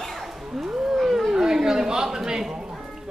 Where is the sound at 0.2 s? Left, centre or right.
Centre.